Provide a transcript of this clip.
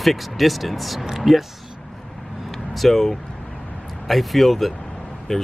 Fixed distance. Yes. So I feel that there's